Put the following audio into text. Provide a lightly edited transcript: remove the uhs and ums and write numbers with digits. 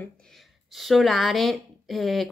solare.